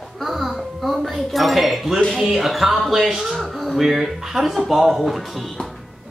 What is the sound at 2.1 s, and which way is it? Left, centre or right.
Speech, centre.